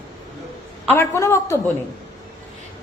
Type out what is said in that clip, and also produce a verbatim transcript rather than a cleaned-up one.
আমার কোনো বক্তব্য নেই।